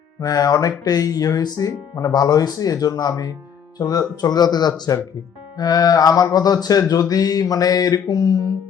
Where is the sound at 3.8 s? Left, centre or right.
Left.